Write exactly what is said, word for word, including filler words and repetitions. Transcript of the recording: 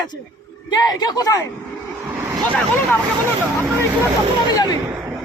কে কে কোথায় কোথায় বলুন, আমাকে বলুন না। আপনার এই কোনো তখন আমি জানি।